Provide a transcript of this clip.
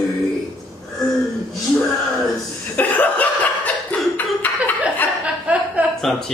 Yes! C'est un petit.